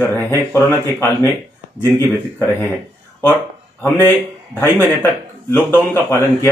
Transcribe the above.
कर रहे हैं, कोरोना के काल में जिंदगी व्यतीत कर रहे हैं और हमने 2.5 महीने तक लॉकडाउन का पालन किया।